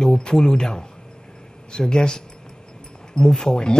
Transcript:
They will pull you down. So just move forward.